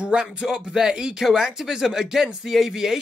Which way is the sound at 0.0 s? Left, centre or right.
Right.